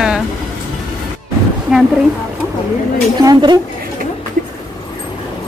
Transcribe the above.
Ngantri. Ngantri.